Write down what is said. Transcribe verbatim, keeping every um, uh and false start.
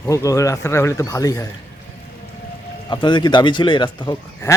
হোক, রাস্তাটা হলে তো ভালোই হয়। আপনাদের কি দাবি ছিল এই রাস্তা হোক? হ্যাঁ।